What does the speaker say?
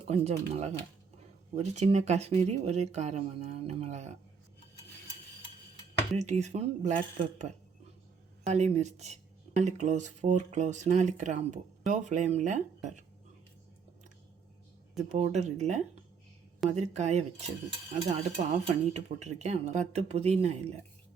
கொஞ்சம் மிளகா, ஒரு சின்ன காஷ்மீரி, ஒரு காரமான மிளகா, ஒரு teaspoon black pepper, காலி மிர்ச்சி, 4 க்ளோஸ், 4 க்ளோஸ், 4 கிராம்பு. லோ ஃப்ளேமில். இது பவுடர் இல்லை, மாதிரி காய வச்சது. அது அடுப்பை ஆஃப் பண்ணிட்டு போட்டிருக்கேன். அவ்வளோ. 10 புதினா இல்லை.